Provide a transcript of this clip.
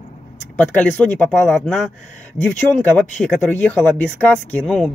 Под колесо не попала одна девчонка вообще, которая ехала без каски, ну,